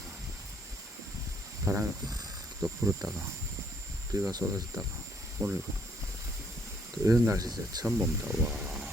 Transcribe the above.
바람이 확 또 불었다가 비가 쏟아졌다가 오늘 또 이런 날씨 진짜 처음 봅니다. 와.